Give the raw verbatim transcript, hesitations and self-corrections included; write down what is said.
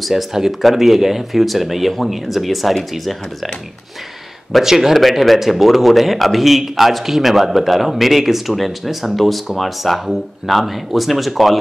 से स्थगित कर दिए गए हैं। फ्यूचर में ये होंगे जब ये सारी चीज़ें हट जाएंगी। बच्चे घर बैठे बैठे बोर हो रहे हैं। अभी आज की ही मैं बात बता रहा हूँ, मेरे एक स्टूडेंट ने, संतोष कुमार साहू नाम है, उसने मुझे कॉल।